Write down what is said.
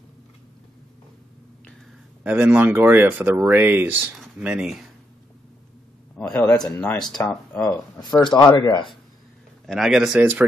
Evan Longoria for the Rays, mini. Oh, hell, that's a nice top. Oh, first autograph. And I got to say, it's pretty.